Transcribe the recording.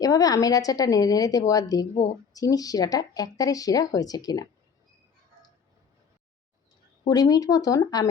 এভাবে আমের আচারটা নেড়ে নেড়ে দেবো আর দেখবো চিনির শিরাটা একতারে শিরা হয়েছে কিনা। 20 মিনিট মতন আমের।